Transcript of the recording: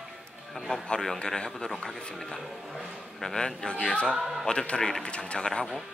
한번 바로 연결을 해보도록 하겠습니다. 그러면 여기에서 어댑터를 이렇게 장착을 하고.